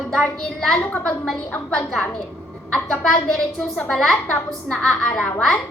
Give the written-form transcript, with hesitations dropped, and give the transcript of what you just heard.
Darken lalo kapag mali ang paggamit. At kapag diretso sa balat tapos naaarawan,